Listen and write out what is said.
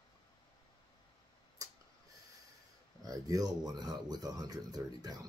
I deal with 130 pound.